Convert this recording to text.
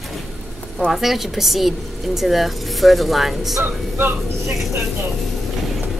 Oh, I think I should proceed into the further lands. Bro, 6 left.